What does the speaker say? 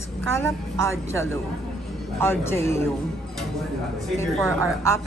Scallop aglio. Okay, for our.